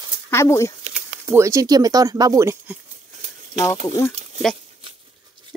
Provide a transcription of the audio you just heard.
Hai bụi. Bụi trên kia mới to này, ba bụi này. Nó cũng đây.